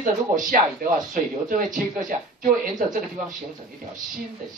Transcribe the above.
如果下雨的话，水流就会切割下，就会沿着这个地方形成一条新的。